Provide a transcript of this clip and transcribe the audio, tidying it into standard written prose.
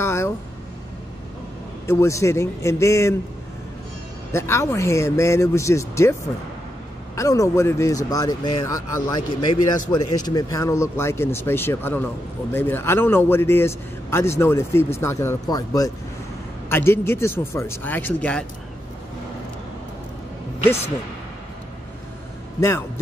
It was hitting, and then the hour hand, man, it was just different. I don't know what it is about it, man. I like it. Maybe that's what the instrument panel looked like in the spaceship. I don't know. Or maybe I don't know what it is. I just know that Phoibos knocked it out of the park. But I didn't get this one first. I actually got this one. Now,